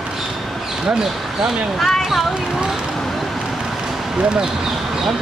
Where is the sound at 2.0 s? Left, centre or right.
Centre.